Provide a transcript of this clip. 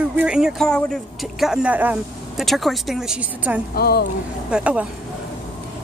We were in your car, I would have gotten that the turquoise thing that she sits on. Oh. But oh well.